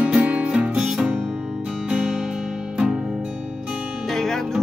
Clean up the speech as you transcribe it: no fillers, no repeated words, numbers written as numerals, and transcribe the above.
내가.